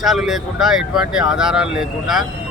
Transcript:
లేకుండా, ఎటువంటి ఆధారాలు లేకుండా.